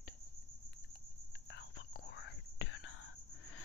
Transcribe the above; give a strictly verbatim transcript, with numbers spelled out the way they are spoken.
Albacore tuna.